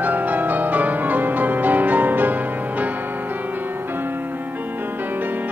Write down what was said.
(no speech)